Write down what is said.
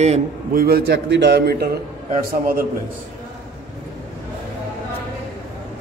Again, we will check the diameter at some other place.